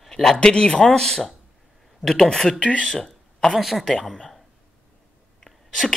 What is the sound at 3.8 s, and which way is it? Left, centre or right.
Speech, centre.